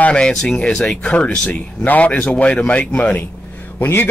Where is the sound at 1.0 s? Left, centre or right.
Left.